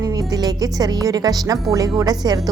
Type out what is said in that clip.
ഇതിലേക്ക് ചെറിയൊരു കഷ്ണം പുളി കൂടെ ചേർത്ത്.